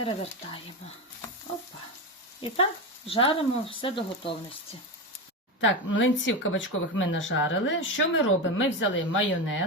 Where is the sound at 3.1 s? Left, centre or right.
Centre.